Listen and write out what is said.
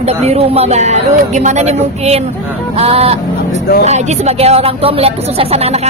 Udah beli rumah baru, gimana nih mungkin Haji sebagai orang tua melihat kesuksesan anak?